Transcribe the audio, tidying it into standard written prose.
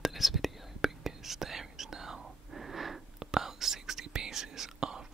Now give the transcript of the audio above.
To this video because there is now about 60 pieces of